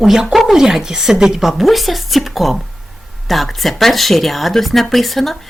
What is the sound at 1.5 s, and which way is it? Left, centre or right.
Speech, centre.